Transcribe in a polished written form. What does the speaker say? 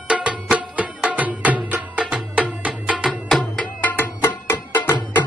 (no speech)